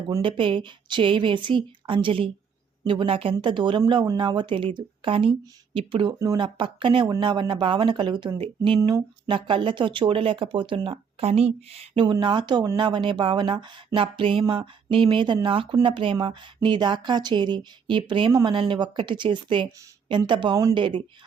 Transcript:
గుండెపై చేయి వేసి, అంజలి, నువ్వు నాకెంత దూరంలో ఉన్నావో తెలీదు, కానీ ఇప్పుడు నువ్వు నా పక్కనే ఉన్నావన్న భావన కలుగుతుంది. నిన్ను నా కళ్ళతో చూడలేకపోతున్నా, కానీ నువ్వు నాతో ఉన్నావనే భావన, నా ప్రేమ, నీ మీద నాకున్న ప్రేమ నీ దాకా చేరి ఈ ప్రేమ మనల్ని ఒక్కటి చేస్తే ఎంత బాగుండేది.